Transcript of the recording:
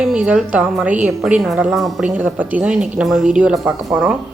இதழ் தாமரை எப்படி நடலாம் அப்படிங்கிறத பற்றி தான் இன்றைக்கி நம்ம வீடியோவில் பார்க்க போகிறோம்.